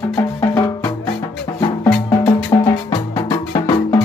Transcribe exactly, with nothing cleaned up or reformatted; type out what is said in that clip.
(no speech)